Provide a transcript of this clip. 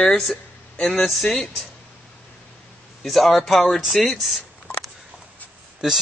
Chairs in the seat. These are powered seats. This